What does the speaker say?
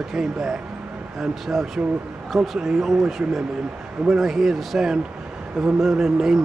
Came back, and so I shall constantly always remember him. And when I hear the sound of a Merlin.